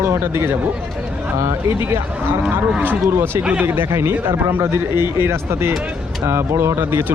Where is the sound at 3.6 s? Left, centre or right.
Right.